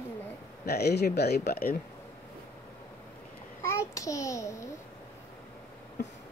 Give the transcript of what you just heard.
That is your belly button. Okay.